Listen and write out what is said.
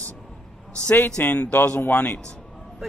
Satan doesn't want it.